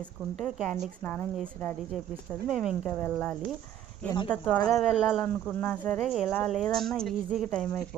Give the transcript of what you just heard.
చేసుకుంటే క్యాండీకి స్నానం చేసి రెడీ చేపిస్తుంది. మేము ఇంకా వెళ్ళాలి. ఎంత త్వరగా వెళ్ళాలనుకున్నా సరే ఎలా లేదన్నా ఈజీగా టైం అయిపోతుంది.